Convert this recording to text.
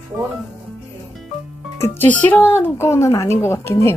좋아하는 것 같아요. 그치, 싫어하는 거는 아닌 것 같긴 해요.